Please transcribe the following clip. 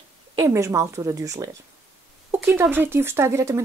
É a mesma altura de os ler. O quinto objetivo está diretamente